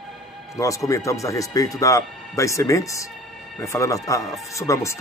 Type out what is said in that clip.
Nós comentamos a respeito das sementes, né, falando sobre a